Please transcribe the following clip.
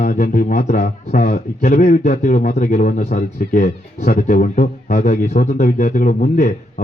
ಜನರಿಗೆ ಮಾತ್ರ, ಕೆಲವೇ ವಿದ್ಯಾರ್ಥಿಗಳು ಮಾತ್ರ ಗೆಲುವನ್ನು ಸಾಧಿಸಲಿಕ್ಕೆ ಸಾಧ್ಯತೆ ಉಂಟು. ಹಾಗಾಗಿ ಸೋತಂತ ವಿದ್ಯಾರ್ಥಿಗಳು ಮುಂದೆ.